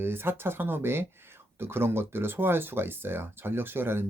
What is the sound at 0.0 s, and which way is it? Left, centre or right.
Speech, right.